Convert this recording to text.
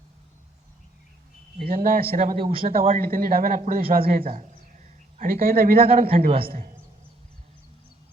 ज्यांना शरीरामध्ये उष्णता वाढली त्यांनी डाव्या नाकपुडीने श्वास घ्यायचा आणि काहींना विनाकारण थंडी वाजते.